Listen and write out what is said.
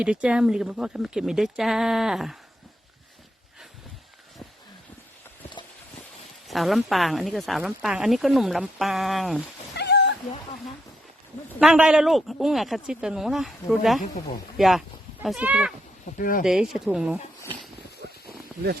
ด้วยจ้ามันนี้ก็มาพ่อกันมาเก็บมีด้วยจ้า สาวลำปาง อันนี้ก็สาวลำปาง อันนี้ก็หนุ่มลำปาง นั่งได้แล้วลูก อุ้งอ่ะคัดซิตหนูนะรุดนะ อย่าเอาสิ เดี๋ยวจะถุงหนู Let.